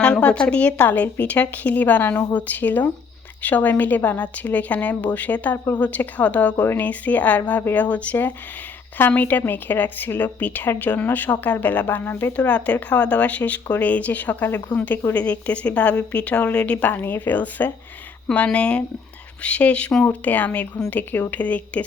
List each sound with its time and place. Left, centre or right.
0.0 s a woman's voice: centre